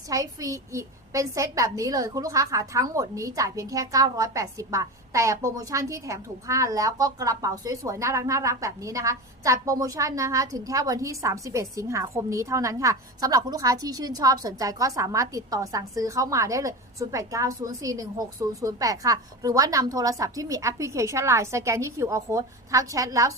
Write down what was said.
ใช้ฟรีอีกเป็นเซตแบบนี้เลยคุณลูกค้าค่ะทั้งหมดนี้จ่ายเพียงแค่ 980 บาท แต่โปรโมชั่นที่แถมถุงผ้าแล้วก็กระเป๋าสวยๆ น่ารักน่ารักแบบนี้นะคะ จัดโปรโมชั่นนะคะ ถึงแค่วันที่ 31 สิงหาคมนี้เท่านั้นค่ะสำหรับคุณลูกค้าที่ชื่นชอบสนใจก็สามารถติดต่อสั่งซื้อเข้ามาได้เลย 0890416008 ค่ะ หรือว่านำโทรศัพท์ที่มีแอปพลิเคชัน Line สแกนที่ QR code ทักแชทแล้ว